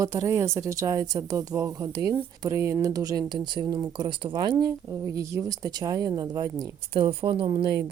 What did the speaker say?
Батарея заряджається до 2 годин. При не дуже інтенсивному користуванні її вистачає на 2 дні. З телефоном не.